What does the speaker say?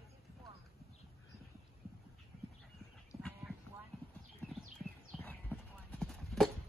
Forward. And 1, 2, and 1.